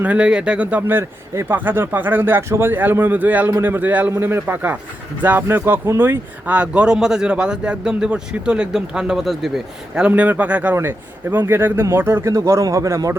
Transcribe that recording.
হলে এটা কিন্তু আপনার এই পাখাটা কিন্তু 100 অ্যালুমিনিয়ামের পাখা, যা আপনার কখনোই গরম বাতাস দেবে না, বাতাস একদম দেবো শীতল, একদম ঠান্ডা বাতাস দেবে অ্যালুমিনিয়ামের পাখার কারণে। এবং এটা কিন্তু মোটর কিন্তু গরম হবে না, মোটর।